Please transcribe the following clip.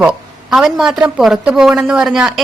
അവൻ മാത്രം പുറത്തു പോകണമെന്ന് പറഞ്ഞാ.